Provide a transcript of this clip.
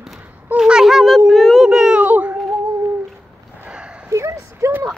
I have a boo-boo. You're still not.